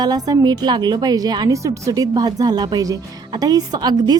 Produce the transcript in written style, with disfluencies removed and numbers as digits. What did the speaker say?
असं मीठ लागलं पाहिजे आणि सुटसुटीत भात झाला पाहिजे. आता ही अगदी.